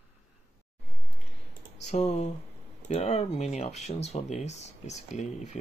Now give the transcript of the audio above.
So there are many options for this. Basically, if you